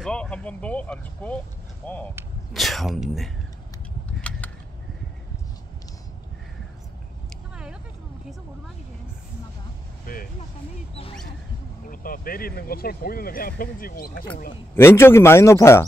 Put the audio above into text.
한 번도 안 죽고. 참네. 형아, 옆에서 보면 계속 오르막이지, 엄마가. 네. 올랐다 내렸다가 다시 계속 오르막. 올랐다가 내리는 것처럼 보이는 건 그냥 평지고 다시 올라. 왼쪽이 많이 높아요.